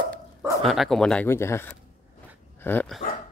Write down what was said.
Đó, đất của mình đây quý anh chị ha. Đó.